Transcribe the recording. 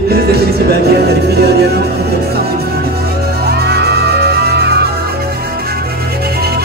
Ini definisi bahagia dari Vidi Aldiano untuk Something semuanya.